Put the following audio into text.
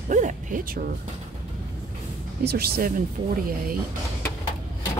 Look at that picture. These are $7.48.